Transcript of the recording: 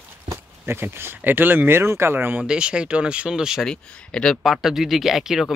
দেখেন এটা হলো মেরুন কালারের মধ্যে, এই শাড়িটা অনেক সুন্দর শাড়ি। এটা পাটটা দুই দিকে একই রকম।